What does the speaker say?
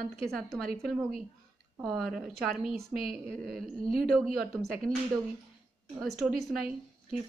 के साथ तुम्हारी फिल्म होगी और चार्मी इसमें लीड होगी और तुम सेकंड लीड होगी। स्टोरी सुनाई कि।